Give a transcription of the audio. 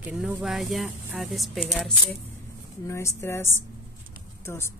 Que no vaya a despegarse nuestras dos.